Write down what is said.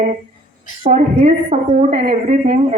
And for his support and everything.